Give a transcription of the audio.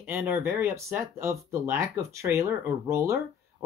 And are very upset of the lack of trailer or roller.